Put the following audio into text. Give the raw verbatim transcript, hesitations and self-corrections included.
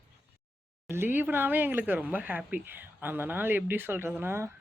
லீவுனாவே எங்களுக்கு ரொம்ப ஹாப்பி. அந்த நாள் எப்படி சொல்கிறதுனா.